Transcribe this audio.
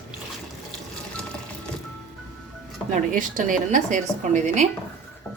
ನೋಡಿ, ಎಷ್ಟು ನೀರನ್ನು ಸೇರಿಸ್ಕೊಂಡಿದ್ದೀನಿ.